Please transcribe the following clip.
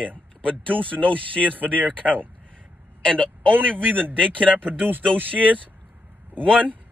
Producing those shares for their account. And the only reason they cannot produce those shares, one,